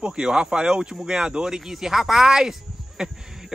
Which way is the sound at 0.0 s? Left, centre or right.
Right.